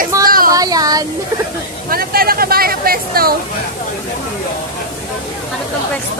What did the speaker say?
Mga kabayan. Hanap tayo ng kabayan pwesto. Hanap ng pwesto.